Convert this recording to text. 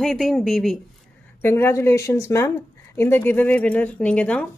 Mohideen PV, congratulations ma'am. இந்த give away winner நீங்கள் தான்.